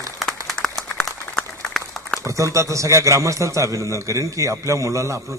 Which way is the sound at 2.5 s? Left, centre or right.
Right.